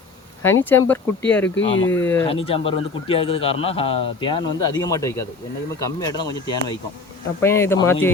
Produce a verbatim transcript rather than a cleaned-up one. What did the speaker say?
Honey chamber குட்டியாக இருக்குது. Honey sambar வந்து குட்டியாக இருக்கிறது காரணம் ஹ- தேன் வந்து அதிகமாட்டு வைக்காது. என்றைக்குமே கம்மியாட்டு தான் கொஞ்சம் தேன் வைக்கும். அப்போ ஏன் இதை மாற்றி?